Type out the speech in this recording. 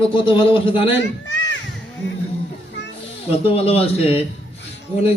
কত ভালোবাসে জানেন? কত ভালোবাসে? অনেক।